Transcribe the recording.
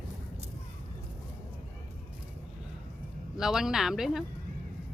ระวังหนามด้วยนะ